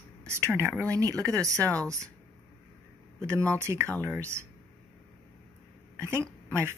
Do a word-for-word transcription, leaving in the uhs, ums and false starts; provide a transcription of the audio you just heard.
This turned out really neat. Look at those cells with the multicolors. I think my